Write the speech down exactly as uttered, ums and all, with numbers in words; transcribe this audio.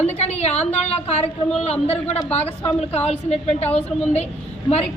అందుకని ఈ ఆందోళన కార్యక్రమంలో అందరూ కూడా భాగస్వాములు కావాల్సినటువంటి అవసరం ఉంది. మరి.